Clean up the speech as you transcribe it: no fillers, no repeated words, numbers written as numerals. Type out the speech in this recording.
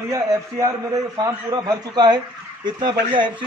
बढ़िया FCR मेरे farm पूरा भर चुका है, इतना बढ़िया FC।